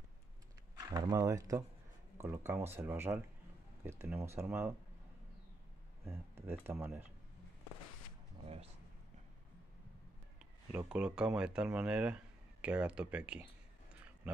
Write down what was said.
Armado esto, colocamos el barral que tenemos armado de esta manera. Lo colocamos de tal manera que haga tope aquí. Una